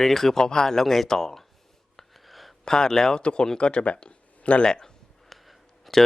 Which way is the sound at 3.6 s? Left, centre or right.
Left.